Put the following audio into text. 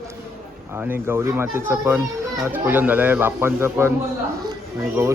आणि गौरी मातेचं पण आज पूजन झालं आहे, बाप्पांचं पण. आणि बघू.